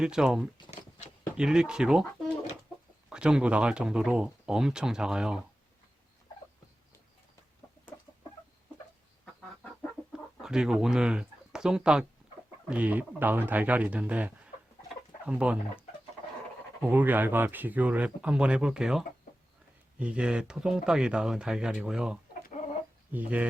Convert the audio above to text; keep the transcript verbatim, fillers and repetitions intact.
일 점 일이 킬로그램? 그 정도 나갈 정도로 엄청 작아요. 그리고 오늘 토종닭이 낳은 달걀이 있는데 한번 오골계 알과 비교를 해, 한번 해볼게요. 이게 토종닭이 낳은 달걀이고요. 이게